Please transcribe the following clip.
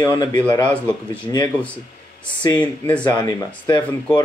Ona bila razlog, već njegov sin, ne zanima. Stefan.